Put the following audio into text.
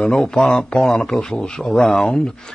There are no Pauline epistles around.